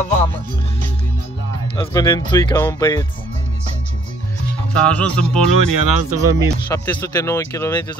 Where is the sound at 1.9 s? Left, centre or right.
Centre.